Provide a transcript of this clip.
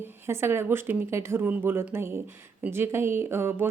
ह्या सगळ्या गोष्टी मी काही ठरवून बोलत नाही आहे. जे काही.